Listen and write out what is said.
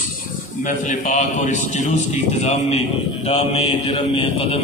महफ़िल पाक और इस जुलूस के इंतज़ाम में दाम में, दिरहम में, कदम।